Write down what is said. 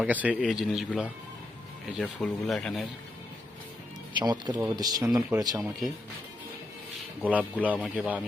আমার কাছে এই জিনিসগুলা, এই যে ফুলগুলো এখানের চমৎকারভাবে দৃষ্টিনন্দন করেছে আমাকে, গোলাপগুলো আমাকে বা আমি।